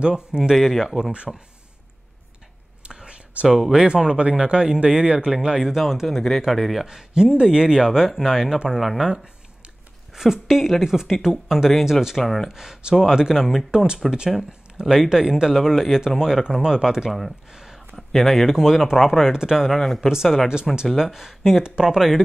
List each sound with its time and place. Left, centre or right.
0.0 s speech: centre
0.6 s speech: centre
2.8 s whispering: centre
3.4 s speech: centre
9.1 s a sound: centre
10.1 s speech: centre
12.2 s speech: centre
12.4 s speech: centre
17.5 s a sound: centre
17.9 s speech: centre
21.6 s speech: centre